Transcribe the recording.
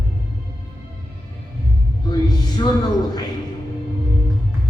તો ઈશ્વરને ઓળખાઈ ગયો.